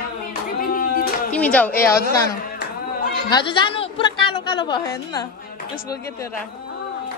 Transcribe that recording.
तिमी जाऊ। ए हजुर जानु, हजुर जानु। पुरा कालो कालो भयो हेर्नु न त्यसको के त्यो।